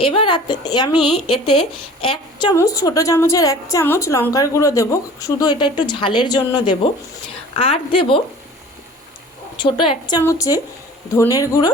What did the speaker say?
এবার আমি এতে 1 চামচ, ছোটো চামচের 1 চামচ লঙ্কার গুঁড়ো দেবো, শুধু এটা একটু ঝালের জন্য দেব। আর দেব ছোটো 1 চামচে ধনের গুঁড়ো।